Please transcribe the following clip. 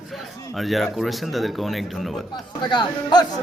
আর যারা করেছেন তাদেরকে অনেক ধন্যবাদ। টাকা।